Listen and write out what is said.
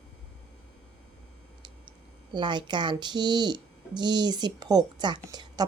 รายการที่ 26จ้ะต่อ